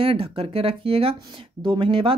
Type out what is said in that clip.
हैं, ढक करके रखिएगा। 2 महीने बाद।